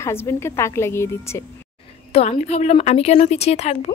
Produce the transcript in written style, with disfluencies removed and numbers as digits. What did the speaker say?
হাজবেন্ডকে তাক লাগিয়ে দিচ্ছে। তো আমি ভাবলাম আমি কেন পিছিয়ে থাকবো।